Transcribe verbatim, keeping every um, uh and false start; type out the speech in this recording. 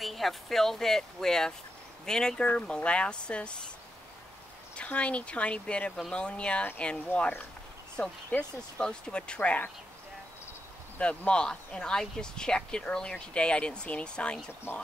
We have filled it with vinegar, molasses, tiny, tiny bit of ammonia, and water. So this is supposed to attract the moth, and I just checked it earlier today. I didn't see any signs of moth.